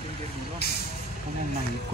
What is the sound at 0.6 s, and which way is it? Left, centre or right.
Vehicle, left.